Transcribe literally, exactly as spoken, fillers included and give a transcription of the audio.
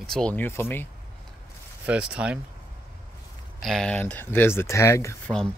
It's all new for me, first time. And there's the tag from